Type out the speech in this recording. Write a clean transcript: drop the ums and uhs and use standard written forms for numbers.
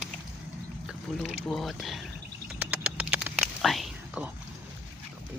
Kapulubot. Ay, nako.